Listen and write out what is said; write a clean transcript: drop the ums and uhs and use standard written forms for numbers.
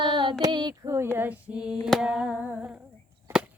দেখো আসিয়া।